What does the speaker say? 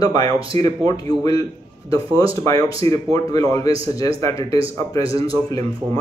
The biopsy report, the first biopsy report will always suggest that it is a presence of lymphoma.